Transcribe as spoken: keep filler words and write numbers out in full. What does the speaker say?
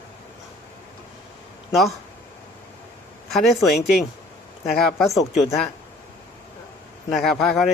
เนาะ พระได้สวยจริงๆนะครับ พระศกจุดฮะ นะครับพระเขาได้